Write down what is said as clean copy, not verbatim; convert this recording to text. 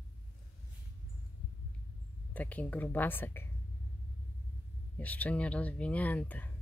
Taki grubasek. Jeszcze nie rozwinięty.